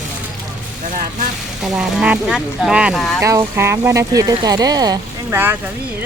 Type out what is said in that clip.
ตลาดนัด ตลาดนัดบ้านเก่าขามวันอาทิตย์เด้อจ้าเด้อ แมงดาก็มี